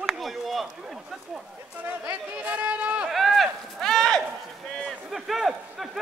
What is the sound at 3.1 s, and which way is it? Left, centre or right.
Run, centre.